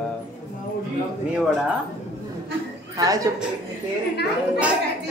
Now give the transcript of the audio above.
మీ వాడా? హాయ్ చెప్పు.